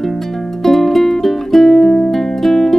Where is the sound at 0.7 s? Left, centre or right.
Centre.